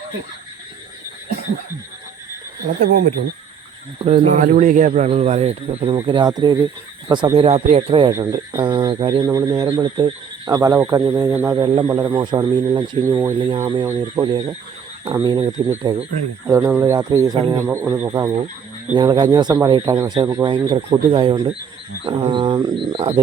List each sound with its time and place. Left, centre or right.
4.0 s speech: right